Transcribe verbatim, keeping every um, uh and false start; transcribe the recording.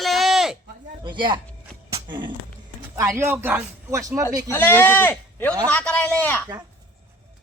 લે. પૈસા આર્યો ગાલ વશમાં ફેંકી અલે દીધો. એવું ના કરાય લે.